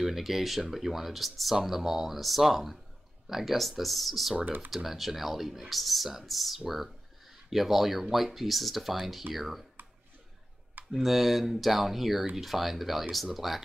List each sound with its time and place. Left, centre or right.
0.0 s speech: centre
10.9 s speech: centre